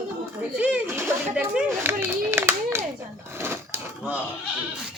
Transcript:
দেখছিস? দেখছিস?